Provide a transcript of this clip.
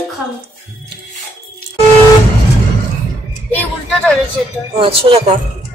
খাবো। এই উল্টো ধরেছে এটা। সোজা কর।